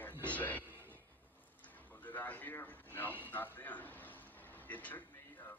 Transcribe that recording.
Had to say. Well, did I hear? No, not then. It took me a